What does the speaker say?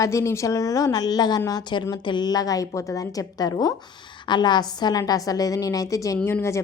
10 నిమిషాలలో నల్లగా చర్మం తెల్లగా అయిపోతుంది అని చెప్తారు. అలా అస్సలు అంటే అస్సలు లేదు. నేనైతే జెన్యూన్గా.